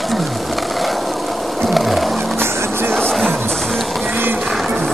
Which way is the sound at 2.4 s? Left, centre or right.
Right.